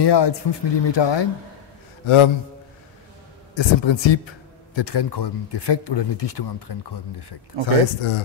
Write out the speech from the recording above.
Mehr als 5 mm ein, ist im Prinzip der Trennkolben defekt oder eine Dichtung am Trennkolben defekt. Das heißt,